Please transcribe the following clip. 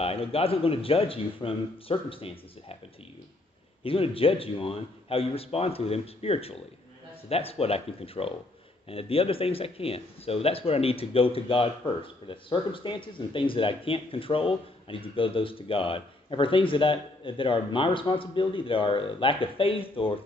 You know, God's not going to judge you from circumstances that happen to you. He's going to judge you on how you respond to them spiritually. So that's what I can control. And the other things I can't. So that's where I need to go to God first. For the circumstances and things that I can't control, I need to go those to God. And for things that are my responsibility, that are lack of faith or